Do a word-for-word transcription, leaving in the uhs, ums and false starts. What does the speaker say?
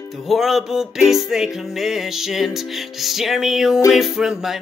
The horrible beast they commissioned to steer me away from my